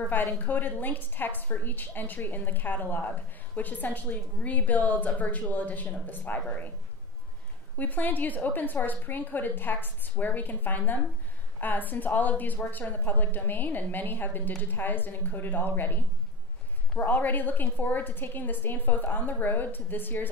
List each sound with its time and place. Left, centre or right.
0.1 s a woman's voice: left
7.7 s a woman's voice: left
17.0 s a woman's voice: left